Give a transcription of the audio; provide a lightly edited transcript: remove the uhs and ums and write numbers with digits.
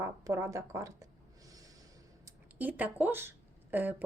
Порада карт. І також.